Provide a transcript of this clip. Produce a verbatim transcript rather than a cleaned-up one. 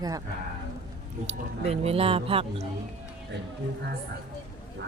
ก็ เป็นเวลาพัก เป็นผู้ฆ่าสัตว์